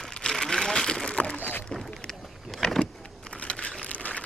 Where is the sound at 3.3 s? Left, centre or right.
Left.